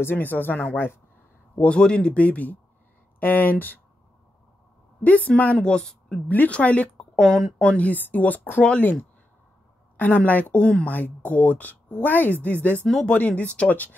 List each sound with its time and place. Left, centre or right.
0.0 s speech: left
1.6 s speech: centre
5.0 s speech: left
5.6 s a woman's voice: centre
6.2 s speech: left
7.2 s speech: centre
7.6 s speech: left
9.9 s speech: left